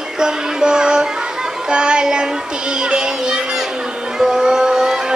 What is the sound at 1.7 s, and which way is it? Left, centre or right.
Music, right.